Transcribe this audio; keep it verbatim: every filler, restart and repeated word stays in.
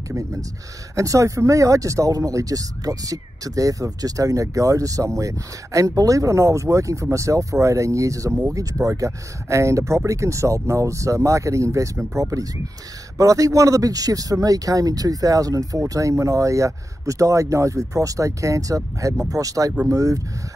Commitments. And so for me, I just ultimately just got sick to death of just having to go to somewhere. And believe it or not, I was working for myself for eighteen years as a mortgage broker and a property consultant. I was uh, marketing investment properties. But I think one of the big shifts for me came in two thousand fourteen when I uh, was diagnosed with prostate cancer, had my prostate removed.